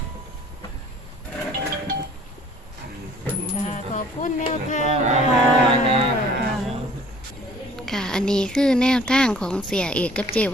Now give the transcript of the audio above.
ค่ะ ขอบคุณแนวทางค่ะ ค่ะ อันนี้คือแนวทางของเสี่ยเอกกับเจ๊